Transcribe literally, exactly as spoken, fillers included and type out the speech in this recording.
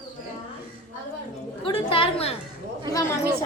கொடு தாருமா. மம்மி.